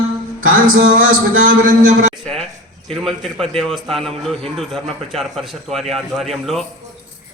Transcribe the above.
కాంసోస్మితావిరంజ. తిరుమల తిరుపతి దేవస్థానంలో హిందూ ధర్మ ప్రచార పరిషత్ వారి ఆధ్వర్యంలో.